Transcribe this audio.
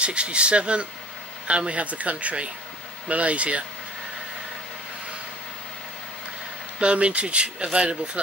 67, and we have the country, Malaysia. No mintage available for